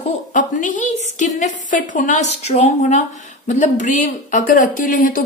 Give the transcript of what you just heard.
को अपनी ही स्किन में फिट होना, स्ट्रांग होना, मतलब ब्रेव, अगर अकेले हैं तो।